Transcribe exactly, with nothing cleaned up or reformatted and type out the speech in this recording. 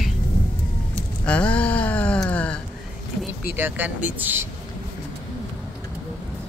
Ah, ini Pidakan Beach.